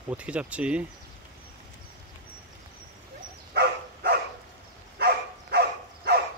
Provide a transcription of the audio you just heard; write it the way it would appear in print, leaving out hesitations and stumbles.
어떻게 잡지?